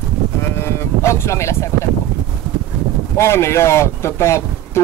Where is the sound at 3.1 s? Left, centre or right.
Left.